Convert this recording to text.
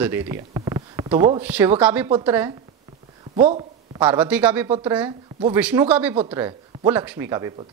दे दिया। तो वो शिव का भी पुत्र है, वो पार्वती का भी पुत्र है, वो विष्णु का भी पुत्र है, वो लक्ष्मी का भी पुत्र।